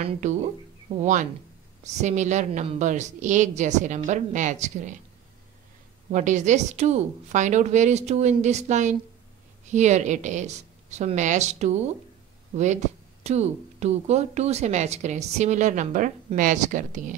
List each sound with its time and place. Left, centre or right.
0.0 s speech: right
1.8 s speech: right
6.1 s speech: right
13.2 s speech: right